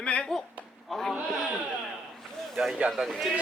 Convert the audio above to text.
야, 이게 안 다니네.